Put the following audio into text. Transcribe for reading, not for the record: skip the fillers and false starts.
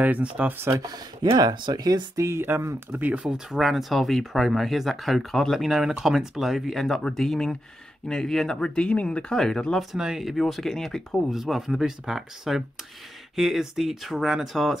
And stuff. So yeah, so here's the beautiful Tyranitar V promo. Here's that code card. Let me know in the comments below if you end up redeeming, you know, if you end up redeeming the code. I'd love to know if you also get any epic pulls as well from the booster packs. So here is the Tyranitar. It's